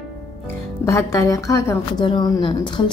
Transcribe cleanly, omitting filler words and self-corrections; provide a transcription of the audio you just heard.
بهذه الطريقة كنقدروا نتخلصوا.